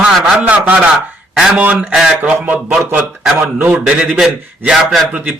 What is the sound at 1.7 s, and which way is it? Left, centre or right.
A man's voice, centre.